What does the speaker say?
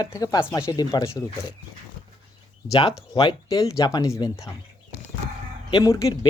থেকে 5 মাসে ডিম পাড়া শুরু করে। জাত হোয়াইট টেল জাপানিজ বেন্থাম। এ মুরগির।